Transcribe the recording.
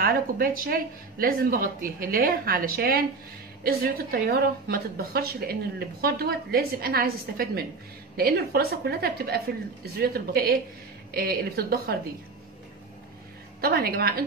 على كوباية شاي لازم بغطيها. ليه؟ علشان الزيوت الطيارة ما تتبخرش، لأن البخار دوت لازم أنا عايز استفاد منه، لأن الخلاصة كلها بتبقى في الزيوت البخاريه إيه اللي بتتبخر دي. طبعا يا جماعة.